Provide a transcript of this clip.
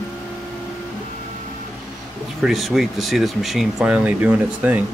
It's pretty sweet to see this machine finally doing its thing.